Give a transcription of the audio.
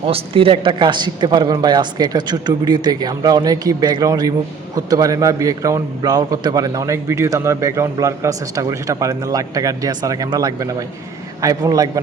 অস্থির একটা কাজ শিখতে পারবেন ভাই আজকে একটা ছোট্ট ভিডিও থেকে। আমরা অনেকেই ব্যাকগ্রাউন্ড রিমুভ করতে পারেন বা ব্যাকগ্রাউন্ড ব্লার করতে পারেন না। অনেক ভিডিওতে আমরা ব্যাকগ্রাউন্ড ব্লার করার চেষ্টা করি, সেটা পারেন না। লাখ টাকার DSLR camera লাগবে না ভাই, আইফোন লাগবে না।